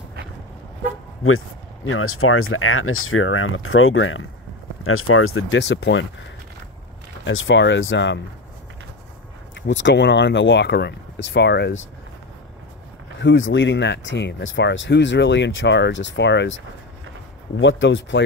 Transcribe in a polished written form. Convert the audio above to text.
With, you know, as far as the atmosphere around the program, as far as the discipline, as far as what's going on in the locker room, as far as who's leading that team, as far as who's really in charge, as far as what those players